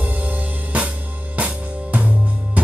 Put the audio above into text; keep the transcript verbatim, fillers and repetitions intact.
(no speech)